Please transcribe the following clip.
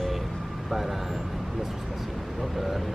Para nuestros pacientes, ¿no? Para dar una